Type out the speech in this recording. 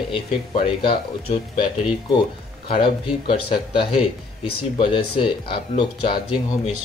Effect पड़ेगा, जो battery को ख़राब भी कर सकता है। इसी वजह से आप लोग चार्जिंग होम।